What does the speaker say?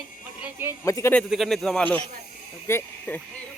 मग तिकडे येतो, तिकडे येतो, आलो. ओके.